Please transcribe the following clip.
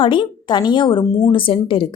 தனியாக ஒரு 3 சென்ட் இருக்குது.